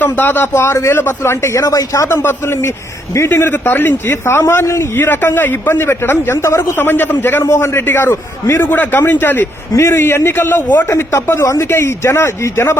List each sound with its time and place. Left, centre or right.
0.0 s a man's voice: left
1.6 s speech: left
2.0 s a man's voice: left
6.7 s a man's voice: left
8.6 s speech: left
9.7 s a man's voice: left